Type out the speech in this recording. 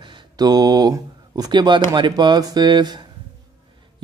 तो उसके बाद हमारे पास।